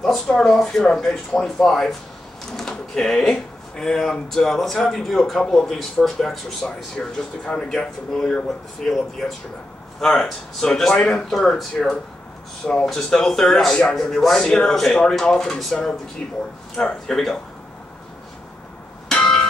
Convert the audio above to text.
Let's start off here on page 25. Okay. And let's have you do a couple of these first exercise here, just to kind of get familiar with the feel of the instrument. All right. So just playing in thirds here. So just double thirds. Yeah, I'm going to be right here, okay. Starting off in the center of the keyboard. All right, here we go.